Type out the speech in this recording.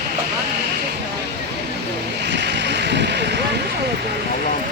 Allah'ım.